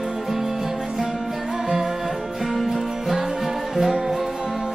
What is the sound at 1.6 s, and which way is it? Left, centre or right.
Music, centre.